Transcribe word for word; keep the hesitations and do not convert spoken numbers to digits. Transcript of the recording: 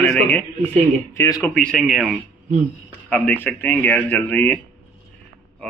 देंगे, पीसेंगे, फिर इसको पीसेंगे हम। आप देख सकते हैं गैस जल रही है।